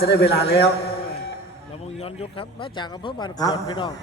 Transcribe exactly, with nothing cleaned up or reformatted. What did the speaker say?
จะได้เวลาแล้ว ลำวงย้อนยุคครับ มาจากอำเภอบ้านกวดพี่น้อง